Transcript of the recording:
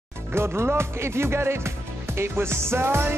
Good luck if you get it. It was signed.